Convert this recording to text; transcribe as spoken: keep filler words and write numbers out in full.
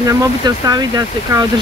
Na mobitel stavi da se kao.